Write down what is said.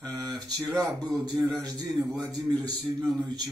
Вчера был день рождения Владимира Семеновича.